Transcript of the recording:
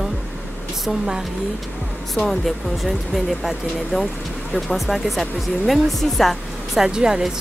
Ils sont mariés, sont des conjointes ou bien des partenaires. Donc, je ne pense pas que ça peut durer. Même si ça dure à.